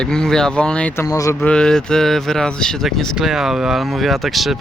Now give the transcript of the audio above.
Jakbym mówiła wolniej, to może by te wyrazy się tak nie sklejały, ale mówiła tak szybko.